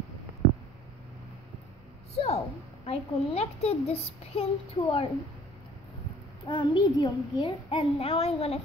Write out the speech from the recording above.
So I connected this pin to our medium gear, and now I'm gonna